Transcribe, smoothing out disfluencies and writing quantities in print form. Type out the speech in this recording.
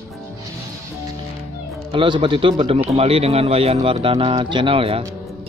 Halo Sobat YouTube, bertemu kembali dengan Wayan Wardana Channel ya.